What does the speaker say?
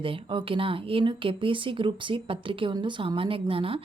ಓಕೆನಾ? ಏನು KPSC group C ಪತ್ರಿಕೆ 1 ಸಾಮಾನ್ಯ ಜ್ಞಾನ.